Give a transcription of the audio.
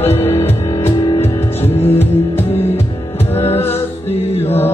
Take me past the